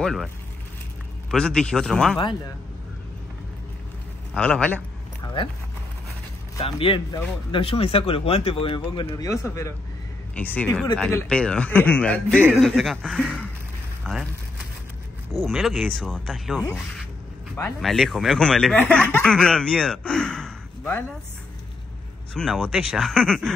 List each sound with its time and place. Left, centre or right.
0.0 s speech: centre
1.3 s speech: centre
4.3 s speech: centre
5.2 s a sound: centre
6.5 s speech: centre
15.3 s speech: centre
22.3 s speech: centre